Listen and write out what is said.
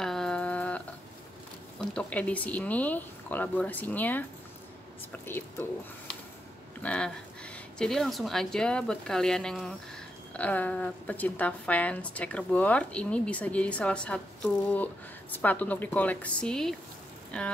Untuk edisi ini kolaborasinya seperti itu. Nah, jadi langsung aja buat kalian yang pecinta Vans checkerboard, ini bisa jadi salah satu sepatu untuk dikoleksi.